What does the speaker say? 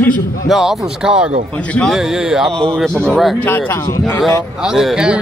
No, I'm from Chicago. From Chicago? Yeah. I moved here from Iraq. Chi-Town. Yeah.